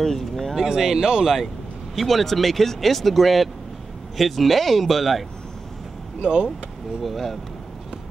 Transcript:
Man. Niggas ain't know, like, he wanted to make his Instagram his name, but like, you know. What happened?